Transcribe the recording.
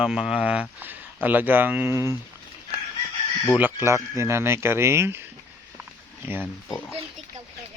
Mga alagang bulaklak ni Nanay Caring. Ayan po.